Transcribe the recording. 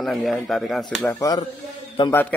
Ya, tarikan switch lever, tempatkan.